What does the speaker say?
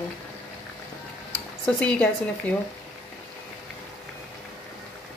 So see you guys in a few.